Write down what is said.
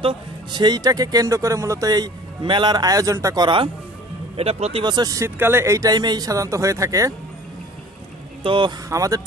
তো সেইটাকে কেন্দ্র করে মূলত এই মেলার আয়োজনটা করা। এটা প্রতি বছর শীতকালে এই টাইমেই সাধারণত হয়ে থাকে। তো আমাদের।